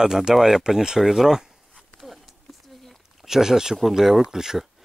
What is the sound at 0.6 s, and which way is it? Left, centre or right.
Speech, centre.